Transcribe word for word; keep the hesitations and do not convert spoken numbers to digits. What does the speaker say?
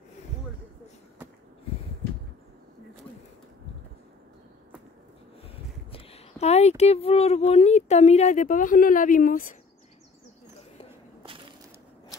Ay, qué flor bonita. Mira, de para abajo no la vimos.